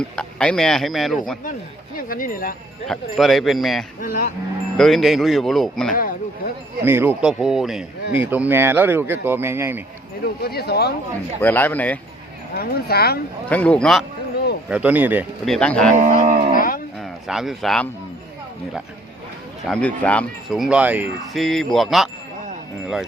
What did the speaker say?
ไอ้แม่ ให้แม่ลูกมัน มันเฮี้ยงกันนี่นี่ละ ตัวใดเป็นแม่ นั่นละ โดยเด่นรู้อยู่บ่ลูกมันน่ะ เออ ลูกเถิก นี่ลูกตัวผู้นี่ นี่ตัวแม่ แล้วได้ลูกแค่ตัวแม่ใหญ่นี่ นี่ลูกตัวที่สอง เปิดหลายปานไหน 53,000 ทั้งลูกเนาะ ทั้งลูก เดี๋ยวตัวนี้ดิ ตัวนี้ตั้งหาก 33 33 นี่ละ 33 สูง 104 บวกเนาะ เออ